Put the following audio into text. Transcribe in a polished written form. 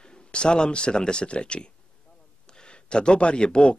Psalam 73. Ta dobar je Bog.